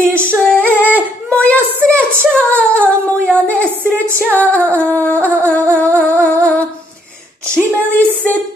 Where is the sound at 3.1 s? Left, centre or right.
Left.